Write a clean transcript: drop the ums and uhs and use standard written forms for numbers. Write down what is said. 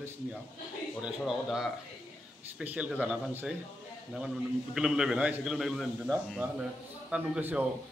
कलेजनिया गरेस्वराव दा स्पेसियेलखौ जाना थांसै। ना गोलोमलायबायना, एसे गोलोमनाय गोलोमनाय मोनदों ना, मा होनो सान्दुं गोसायाव।